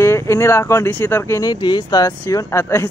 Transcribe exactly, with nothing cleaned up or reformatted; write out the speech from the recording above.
Inilah kondisi terkini di stasiun atau eh,